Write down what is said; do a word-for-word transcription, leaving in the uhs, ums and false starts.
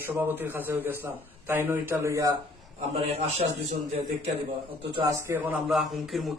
সভাপতির কাছেও গেছিলাম, তাই এটা লইয়া আমরা এক আশ্বাস দিছেন যে দেখিয়া দিবা, অথচ আজকে এখন আমরা হুমকির মুখে।